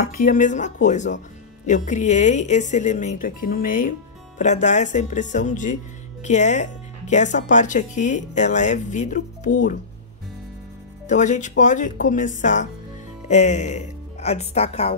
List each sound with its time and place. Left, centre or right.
0.0 s speech: left
11.1 s speech: left